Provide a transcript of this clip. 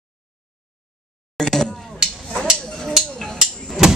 Head.